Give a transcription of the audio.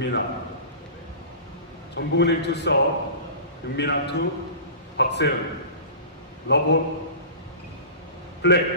윤민아. 전북은행 투 서브 윤민아 2 박세은. Love all. 플레이.